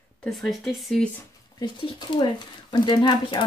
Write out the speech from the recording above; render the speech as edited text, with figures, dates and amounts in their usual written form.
Das ist richtig süß. Richtig cool. Und dann habe ich auch